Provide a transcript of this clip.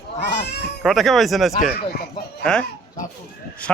ক টাকা পাইছেন আজকে? হ্যাঁ।